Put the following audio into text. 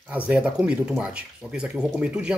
Azeda a comida, o tomate. Só que esse aqui eu vou comer tudinho.